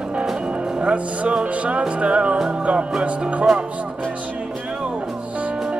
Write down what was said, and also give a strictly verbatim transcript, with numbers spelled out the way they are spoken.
As the sun shines down, God bless the crops that she yields.